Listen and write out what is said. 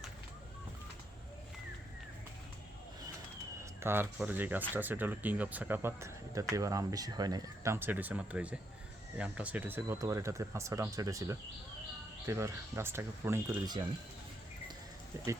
তারপরে যে গাছটা সেটা হলো কিং অফ সাকাপাত। এটাতে এবার আম বেশি হয় নাই, একটা আম সেট হয়েছে মাত্র। এই যে এই আমটা সেট হয়েছে, গতবার এটাতে 5-6টা আম সেট হয়েছিল। তো এবার গাছটাকে প্রুনিং করে দিয়েছি আমি। এই।